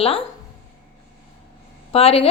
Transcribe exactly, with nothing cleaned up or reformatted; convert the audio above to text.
பாருங்கள்.